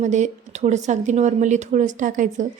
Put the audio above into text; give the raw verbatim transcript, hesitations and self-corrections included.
मध्ये थोडंसं अगदी नॉर्मली थोडंसं टाकायचं.